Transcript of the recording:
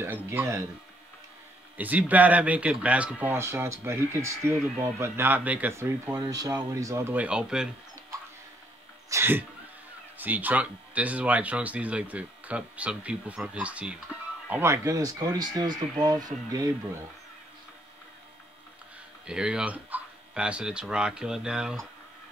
Again. Is he bad at making basketball shots? But he can steal the ball but not make a three-pointer shot when he's all the way open? See, Trunks, this is why Trunks needs like to cut some people from his team. Oh my goodness, Cody steals the ball from Gabriel. Here we go. Passing it to Rockula now.